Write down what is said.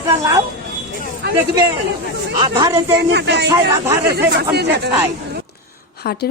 লাউ দেখবে আধারে দেয়নি টেকসাই, আধারে সেরকম টেকসাই। হাটের।